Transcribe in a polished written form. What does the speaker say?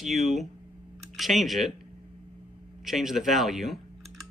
You change it, change the value.